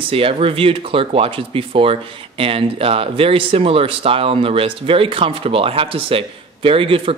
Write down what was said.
See, I've reviewed Clerc watches before, and very similar style on the wrist. Very comfortable, I have to say. Very good for